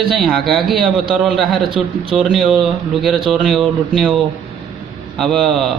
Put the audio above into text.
चाहिँ हाँकाकी अब तरवार राखेर चोर्ने हो, लुकेर चोर्ने हो, लुट्ने हो। अब।